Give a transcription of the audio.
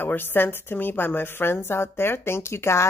Were sent to me by my friends out there. Thank you guys.